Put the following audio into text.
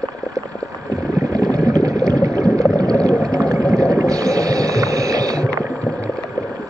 (no speech)